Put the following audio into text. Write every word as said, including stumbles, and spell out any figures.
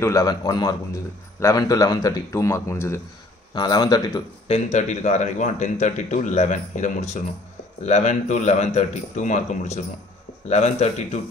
To eleven one mark முடிஞ்சது. Eleven to eleven thirty two mark முடிஞ்சது. Eleven thirty to ten தேர்ட்டிக்கு ஆரம்பிக்குவோம். Ten thirty to eleven இதை முடிச்சிடணும். Eleven to eleven thirty two mark முடிச்சிடணும். Eleven thirty to.